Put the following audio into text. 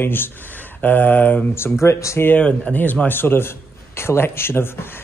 Some grips here, and here's my sort of collection of